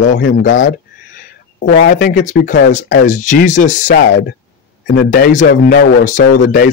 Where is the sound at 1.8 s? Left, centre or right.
Left.